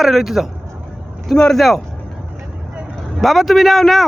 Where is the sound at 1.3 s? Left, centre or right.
Centre.